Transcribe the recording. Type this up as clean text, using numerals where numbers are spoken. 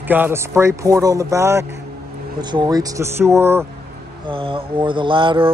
Got a spray port on the back, which will reach the sewer or the ladder